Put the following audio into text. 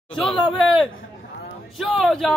সোজা। সোজা।